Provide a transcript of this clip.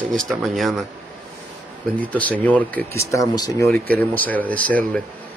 En esta mañana. Bendito Señor, que aquí estamos, Señor, y queremos agradecerle.